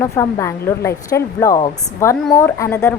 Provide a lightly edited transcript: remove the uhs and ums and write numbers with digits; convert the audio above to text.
From Bangalore Lifestyle Vlogs. One more another.